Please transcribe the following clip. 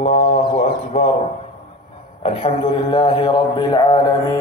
الله أكبر. الحمد لله رب العالمين.